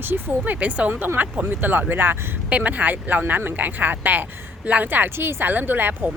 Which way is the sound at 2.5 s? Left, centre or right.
Right.